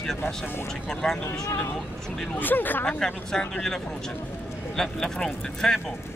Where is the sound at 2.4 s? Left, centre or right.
Left.